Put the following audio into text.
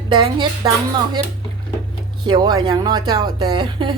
แดงเห็ดดำเนาะ เห็ดเขียวอะหยังเนาะเจ้า แต่